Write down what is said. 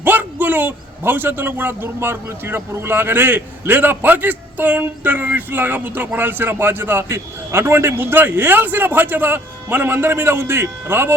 దుర్మార్గులు భవిష్యత్తులో కూడా దుర్మార్గులు చీడ పురుగులాగానే లేదా పాకిస్తాన్ టెర్రరిస్ట్ లాగా ముద్ర పడాల్సిన బాధ్యత, అటువంటి ముద్ర వేయాల్సిన బాధ్యత మనం అందరి మీద ఉంది. రాబో.